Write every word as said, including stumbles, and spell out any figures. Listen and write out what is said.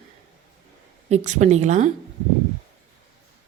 Mix பண்ணிக்கலாம்.